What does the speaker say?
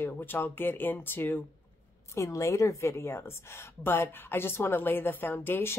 Which I'll get into in later videos. But I just want to lay the foundation.